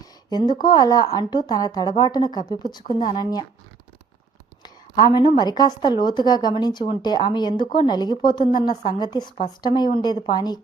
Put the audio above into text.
ఎందుకో అలా అంటూ తన తడబాటును కప్పిపుచ్చుకుంది అనన్య. ఆమెను మరికాస్త లోతుగా గమనించి ఉంటే ఆమె ఎందుకో నలిగిపోతుందన్న సంగతి స్పష్టమై ఉండేది.